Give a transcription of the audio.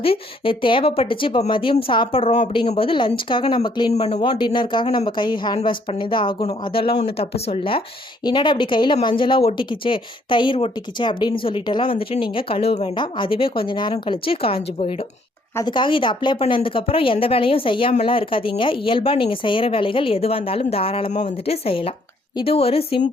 தேவைப்பட்டுச்சு, இப்போ மதியம் சாப்பிட்றோம் அப்படிங்கும்போது லஞ்சுக்காக நம்ம க்ளீன் பண்ணுவோம், டின்னருக்காக நம்ம கை ஹேண்ட் வாஷ் பண்ணி தான் ஆகணும். அதெல்லாம் ஒன்றும் தப்பு சொல்ல. என்னடா அப்படி கையில் மஞ்சளாக ஒட்டிக்கிச்சே, தயிர் ஒட்டிக்கிச்சே அப்படின்னு சொல்லிட்டெல்லாம் வந்துட்டு நீங்கள் கழுவ வேண்டாம். அதுவே கொஞ்ச நேரம் கழித்து காஞ்சு போயிடும். அதுக்காக இதை அப்ளை பண்ணதுக்கப்புறம் எந்த வேலையும் செய்யாமலாம் இருக்காதீங்க. இயல்பாக நீங்கள் செய்கிற வேலைகள் எதுவாக இருந்தாலும் தாராளமாக வந்துட்டு செய்யலாம். இது ஒரு